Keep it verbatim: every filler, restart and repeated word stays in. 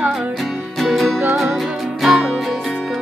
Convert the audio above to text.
We're gonna rattle this.